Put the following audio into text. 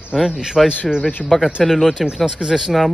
Ne? Ich weiß, für welche Bagatelle Leute im Knast gesessen haben.